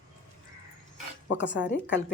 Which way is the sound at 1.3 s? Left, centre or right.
Left.